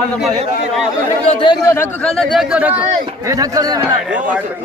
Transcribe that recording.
ديک جو ڍڪ کڻ، ديک جو ڍڪ، هي ڍڪ کڻ.